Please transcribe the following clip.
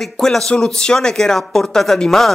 quella soluzione che era a portata di mano.